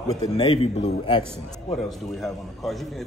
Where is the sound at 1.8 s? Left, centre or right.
Centre.